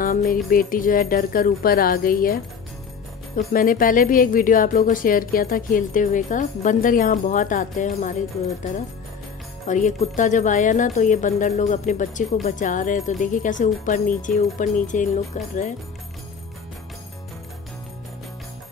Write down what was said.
मेरी बेटी जो है डर कर ऊपर आ गई है। तो मैंने पहले भी एक वीडियो आप लोगों को शेयर किया था खेलते हुए का। बंदर यहाँ बहुत आते हैं हमारे तरफ, और ये कुत्ता जब आया ना तो ये बंदर लोग अपने बच्चे को बचा रहे हैं। तो देखिए कैसे ऊपर नीचे ऊपर नीचे इन लोग कर रहे हैं।